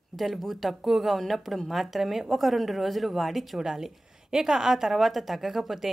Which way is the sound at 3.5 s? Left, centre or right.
Centre.